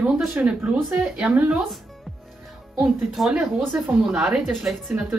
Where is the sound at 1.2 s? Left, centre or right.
Right.